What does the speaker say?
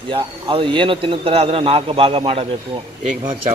ಅದು ಏನು ತಿನ್ನುತ್ತಾರೆ ಅದನ್ನು ನಾಲ್ಕು ಭಾಗ ಮಾಡಬೇಕು. एक भाग।